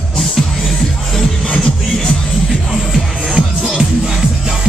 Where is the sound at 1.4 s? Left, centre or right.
Left.